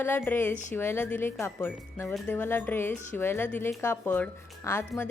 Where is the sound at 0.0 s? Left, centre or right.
Centre.